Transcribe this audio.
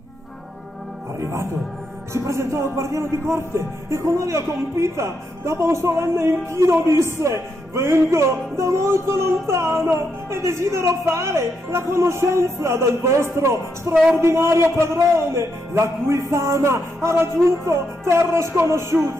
Arrivato, si presentò al guardiano di corte e con aria compita, dopo un solenne inchino, disse: "Vengo da molto lontano e desidero fare la conoscenza del vostro straordinario padrone, la cui fama ha raggiunto terre sconosciute."